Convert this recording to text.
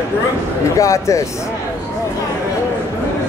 You got this.